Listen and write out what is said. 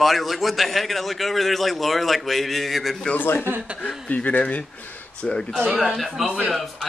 Body was like, what the heck? And I look over, there's like Laura like waving, and then Phil's like beeping at me. So I love that moment of I